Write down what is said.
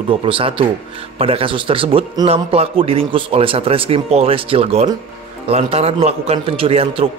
2021. Pada kasus tersebut, 6 pelaku diringkus oleh Satreskrim Polres Cilegon lantaran melakukan pencurian truk.